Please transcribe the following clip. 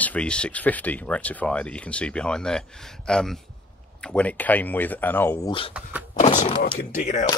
SV650 rectifier that you can see behind there. When it came with an old, let's see if I can dig it out.